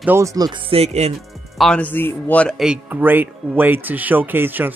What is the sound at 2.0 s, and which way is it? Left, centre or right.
Speech, left.